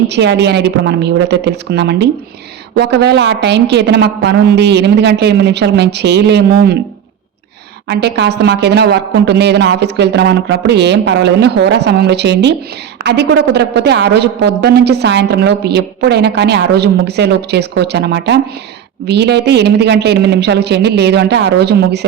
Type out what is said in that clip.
చేయాలి అనేది ఇప్పుడు మనం ఈ వీడియోతో తెలుసుకుందామండి. ఒకవేళ ఆ టైంకి ఏదైనా మాకు పని ఉంది, 8:08 మేము చేయలేము అంటే కాస్త మాకు ఏదైనా వర్క్ ఉంటుంది, ఏదైనా ఆఫీస్కి వెళ్తున్నాం అనుకున్నప్పుడు ఏం పర్వాలేదండి, హోరా సమయంలో చేయండి. అది కూడా కుదరకపోతే ఆ రోజు పొద్దున్న నుంచి సాయంత్రంలోపు ఎప్పుడైనా కానీ ఆ రోజు ముగిసేలోపు చేసుకోవచ్చు అనమాట. వీలైతే 8:08 చేయండి, లేదు అంటే ఆ రోజు ముగిసే.